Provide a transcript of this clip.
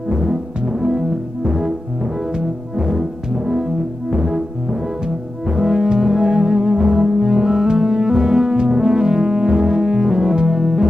(no speech)